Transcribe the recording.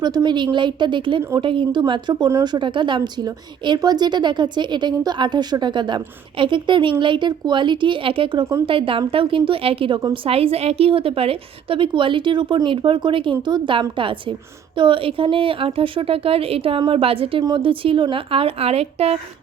প্রথমে রিং লাইটটা দেখলেন, ওটা কিন্তু মাত্র 1500 টাকা দাম ছিল। এরপর যেটা দেখাচ্ছে এটা কিন্তু 2800 টাকা দাম। এক একটা রিং লাইটের কোয়ালিটি এক এক রকম, তাই দামটাও কিন্তু একই রকম। সাইজ একই হতে পারে, তবে কোয়ালিটির উপর নির্ভর করে কিন্তু দামটা আছে। তো এখানে 2800 টাকার এটা আমার বাজেটের মধ্যে ছিল না। আর আরেকটা।